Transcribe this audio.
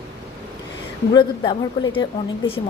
গুঁড়া দুধ ব্যবহার করলে এটা অনেক বেশি।